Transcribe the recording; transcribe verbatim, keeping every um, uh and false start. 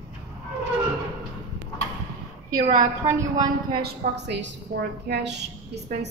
Here are twenty-one cash boxes for cash dispensing.